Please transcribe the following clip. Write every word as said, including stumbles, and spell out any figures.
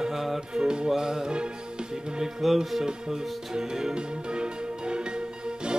Heart for a while, keeping me close, so close to you.